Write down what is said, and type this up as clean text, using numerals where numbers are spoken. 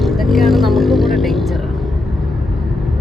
ഇതൊക്കെയാണ് നമുക്ക് കൂടെ ഡേഞ്ചർ.